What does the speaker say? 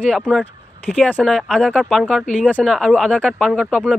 যে আপোনাৰ ঠিকে আছে নাই, আধাৰ card, PAN card link আছে নাই আৰু আধাৰ কাৰ্ড, পান কাৰ্ডটো আপোনাৰ।